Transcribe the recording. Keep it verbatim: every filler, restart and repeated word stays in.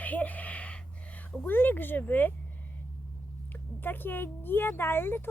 Ogólnie grzyby takie niejadalne to.